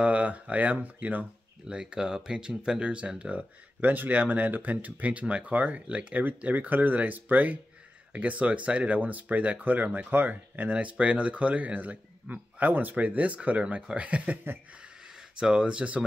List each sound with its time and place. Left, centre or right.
0.0 s speech: right
1.7 s speech: centre
14.8 s a sound: centre